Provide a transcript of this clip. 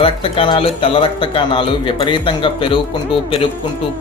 రక్త కణాలు, తెల్ల రక్త కణాలు విపరీతంగా పెరుగుకుంటూ పెరుగుకుంటూ.